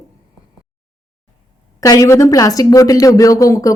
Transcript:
കഴിവതും പ്ലാസ്റ്റിക് ബോട്ടിലിന്റെ ഉപയോഗമൊക്കെ